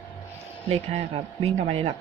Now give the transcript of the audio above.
เลข5ครับ วิ่งเข้ามาในหลัก